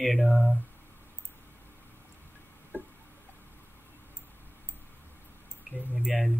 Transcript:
Header. Okay, maybe I'll